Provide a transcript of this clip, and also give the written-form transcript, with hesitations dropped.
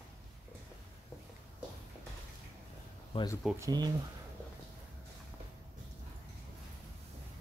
Mais um pouquinho.